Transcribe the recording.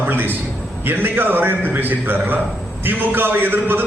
தமிழ் தேசியம். என்னைக்காவது வரையறுத்து பேசியிருக்கிறார்களா? திமுகவை எதிர்ப்பது.